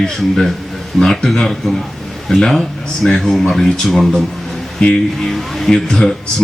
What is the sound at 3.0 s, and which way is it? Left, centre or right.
Speech, left.